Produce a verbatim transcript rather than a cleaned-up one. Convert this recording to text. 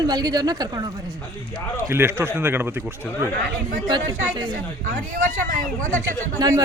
ಮಲಗಿದವ್ರನ್ನ ಕರ್ಕೊಂಡು ಹೋಗೋರೆ ಸರ್. ಇಲ್ಲಿ ಎಷ್ಟು ವರ್ಷದಿಂದ ಗಣಪತಿ ಕೂರಿಸ್ತಿದ್ರು? ಇಪ್ಪತ್ತು ಇಪ್ಪತ್ತೈದು. ನಾನು.